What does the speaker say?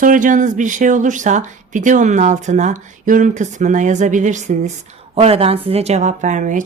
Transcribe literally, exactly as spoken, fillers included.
Soracağınız bir şey olursa videonun altına, yorum kısmına yazabilirsiniz. Oradan size cevap vermeye